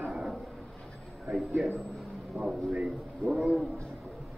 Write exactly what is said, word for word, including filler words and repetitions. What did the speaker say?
I guess of Goro.